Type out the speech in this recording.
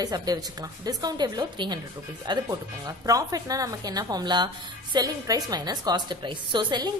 அப்படியே வச்சுக்கலாம். டிஸ்கவுண்ட் எவ்வளோ? 300 ருபீஸ், அது போட்டுக்கோங்க. ப்ராஃபிட்னா நமக்கு என்ன formula? Selling price minus cost price. So selling